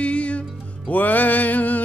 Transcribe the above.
When